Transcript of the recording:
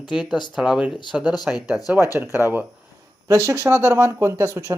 संकेतस्थळावरील सदर साहित्याचं वाचन करावं. प्रशिक्षणादरम्यान कोणत्या सूचना?